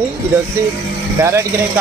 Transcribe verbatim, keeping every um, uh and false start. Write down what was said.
ఇది వచ్చి barrette green.